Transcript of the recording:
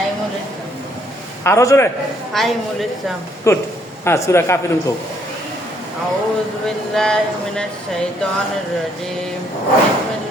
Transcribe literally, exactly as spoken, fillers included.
ফাহিমুল ইসলাম। আরো জোরে। ফাহিমুল ইসলাম। গুড। হ্যাঁ, সূরা কাফিরুন কও। আউযু বিল্লাহি মিনাশ শাইতানির রাজিম। বিসমিল্লাহির।